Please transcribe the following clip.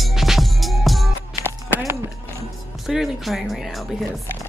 I'm literally crying right now because